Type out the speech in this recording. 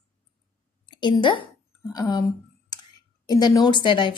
in the notes that I've